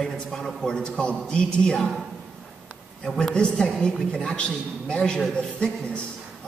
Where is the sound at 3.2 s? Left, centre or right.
Centre.